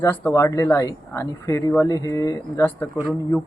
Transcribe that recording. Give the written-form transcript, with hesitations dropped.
जास्त वाढलेला आहे आणि फेरीवाले हे जास्त करून.